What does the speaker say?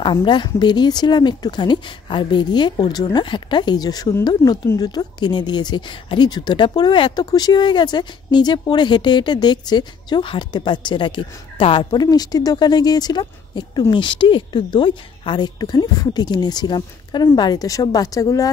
আমরা বেরিয়েছিলাম একটুখানি, আর বেরিয়ে ওর জন্য একটা এই যে সুন্দর নতুন জুতো কিনে দিয়েছি। আর এই জুতোটা পরেও এত খুশি হয়ে গেছে, নিজে পরে হেঁটে হেঁটে দেখছে যে ও হাঁটতে পারছে নাকি। তারপরে মিষ্টির দোকানে গিয়েছিলাম, একটু মিষ্টি, একটু দই আর একটুখানি ফুটি কিনেছিলাম, কারণ বাড়িতে সব বাচ্চাগুলো।